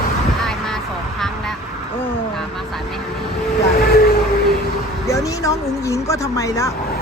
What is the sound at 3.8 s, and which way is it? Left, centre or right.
Vehicle, left.